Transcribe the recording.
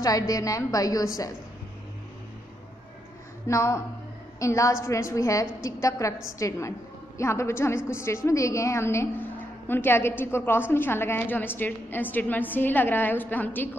Write their name by yourself. Now in last students we have tick the correct statement. यहाँ पर बच्चों हमें कुछ स्टेटमेंट दिए गए हैं, हमने उनके आगे टिक और क्रॉस का निशान लगाए हैं। जो हमें स्टेटमेंट सही लग रहा है उस पर हम टिक।